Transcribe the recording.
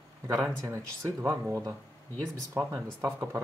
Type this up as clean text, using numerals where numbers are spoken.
Гарантия на часы 2 года. Есть бесплатная доставка по